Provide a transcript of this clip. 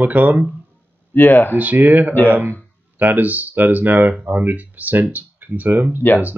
Comic-Con this year. Yeah. That is now 100% confirmed. Yeah. There's